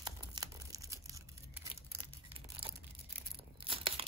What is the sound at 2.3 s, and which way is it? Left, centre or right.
Tearing, centre.